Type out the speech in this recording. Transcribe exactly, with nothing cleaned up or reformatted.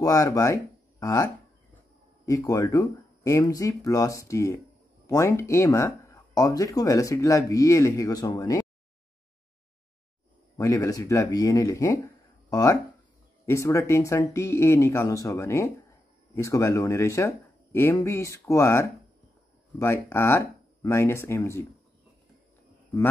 Square by R equal to M G plus T A. Point एमा अब्जेक्टको भेलोसिटीलाई भिए लेखेको छौँ भने मैले भेलोसिटीलाई भिए नै लेखेँ, अर यसबाट टेन्सन टिए निकाल्नु छ भने यसको भ्यालु हुने रहेछ M V square by R minus M G.